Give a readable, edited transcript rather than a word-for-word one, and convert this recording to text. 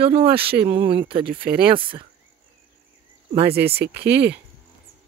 Eu não achei muita diferença, mas esse aqui.